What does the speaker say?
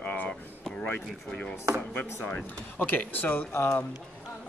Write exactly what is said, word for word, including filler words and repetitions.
Are writing for your website. Okay, so um,